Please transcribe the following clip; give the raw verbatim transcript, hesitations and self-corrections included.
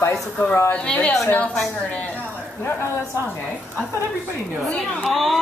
Bicycle ride. Maybe I would know if I heard it. You don't know that song, eh? I thought everybody knew it. Oh.